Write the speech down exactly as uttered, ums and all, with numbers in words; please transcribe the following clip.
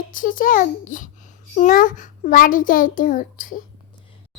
হচ্ছে যে ওর জন্য বাড়ি যাইতে হচ্ছে।